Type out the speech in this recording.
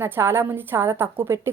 చాలా మంది చాలా తక్కువ పెట్టి.